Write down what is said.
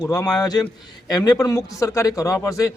પૂરવામાં આવ્યા છે, એમને પણ મુક્ત સરકારે કરવા પડશે.